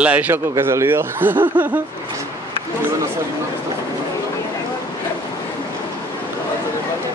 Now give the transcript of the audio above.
La de Shoko que se olvidó.